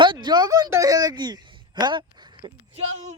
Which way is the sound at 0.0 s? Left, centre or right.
Centre.